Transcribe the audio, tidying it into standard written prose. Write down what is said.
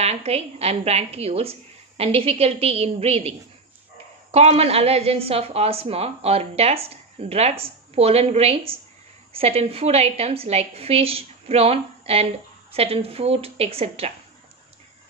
Bronchi and bronchioles and difficulty in breathing. Common allergens of asthma are dust, drugs, pollen grains, certain food items like fish, prawn and certain food, etc.